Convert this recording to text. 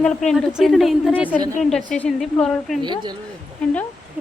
Print, self print వచ్చేసింది, floral print and.